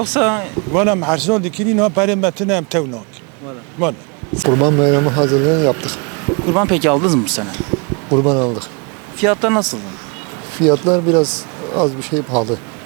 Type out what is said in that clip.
Yoksa Valla em her sal dikirî niha perê me tune em tew nakin. Valla. Kurban Bayramı hazırlığını yaptık. Kurban peki aldınız mı bu sene? Kurban aldık. Fiyatlar nasıl? Fiyatlar biraz az bir şey pahalı.